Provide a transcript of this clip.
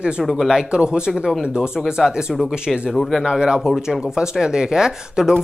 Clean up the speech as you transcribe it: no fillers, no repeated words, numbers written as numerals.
तो इस वीडियो को लाइक करो, हो सके तो अपने दोस्तों के साथ इस वीडियो को शेयर जरूर करना। अगर आप होडू चैनल को फर्स्ट टाइम देखें तो डोंट।